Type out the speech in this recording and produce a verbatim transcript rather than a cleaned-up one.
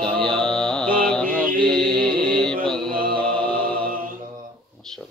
ইয়া হাবিবাল্লাহ। মাশাআল্লাহ।